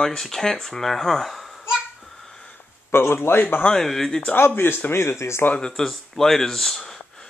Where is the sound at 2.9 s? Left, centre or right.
Left.